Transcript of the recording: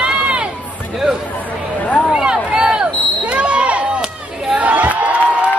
Do it!